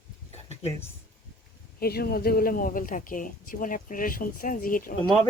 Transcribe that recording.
Cartilage. এটার মধ্যে বলে মোবাইল থাকে। জীবনে আপনারা শুনছেন যে এটার মধ্যে?